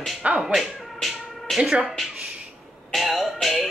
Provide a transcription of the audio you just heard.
Oh, wait. Intro. L-A.